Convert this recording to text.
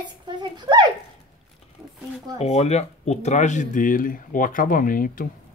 Olha o traje dele, o acabamento.